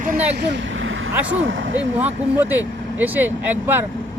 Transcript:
জন্য একজন আসুন এই মহাকুম্ভতে এসে একবার।